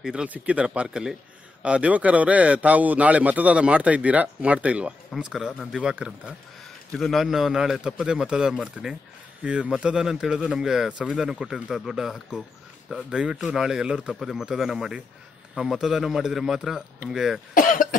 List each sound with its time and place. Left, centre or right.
0.0 s speech: centre
0.8 s a man's voice: centre
1.6 s speech: right
7.0 s a man's voice: centre
10.9 s a man's voice: right